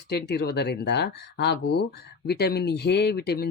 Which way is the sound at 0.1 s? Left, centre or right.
Left.